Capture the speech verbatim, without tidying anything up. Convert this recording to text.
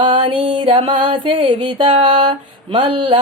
వాణీ రమా సేవిత. మల్ల.